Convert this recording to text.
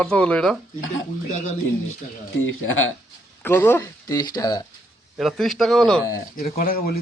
কত হলো এটা? 30 টাকা। কত? 30 টাকা। এটা 30 টাকা হলো? হ্যাঁ। এটা ক টাকা বলি?